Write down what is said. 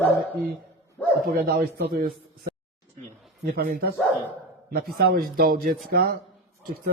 I opowiadałeś, co to jest seks? Nie. Nie pamiętasz? Nie. Napisałeś do dziecka, czy chce.